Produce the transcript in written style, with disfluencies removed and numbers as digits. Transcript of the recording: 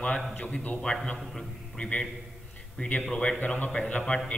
जो कि दो पार्ट में आपको PDF provide कराऊंगा। पहला पार्ट।